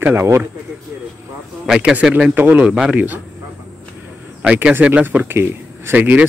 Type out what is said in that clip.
Labor. Hay que hacerla en todos los barrios. Hay que hacerlas porque seguir